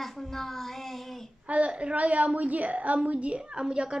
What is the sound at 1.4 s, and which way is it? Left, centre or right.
A woman's voice, right.